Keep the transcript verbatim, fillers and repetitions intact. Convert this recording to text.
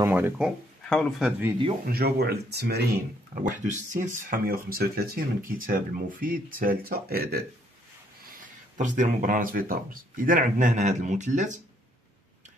السلام عليكم. حاولوا في هذا الفيديو نجاوبوا على التمرين واحد وستين صفحة مية وخمسة وثلاثين من كتاب المفيد الثالثة اعداد، درس ديال مبرهنة فيثاغورس. إذا عندنا هنا هذا المثلث.